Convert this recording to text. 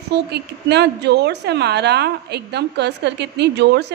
फूक कितना ज़ोर से मारा, एकदम कस करके इतनी ज़ोर से।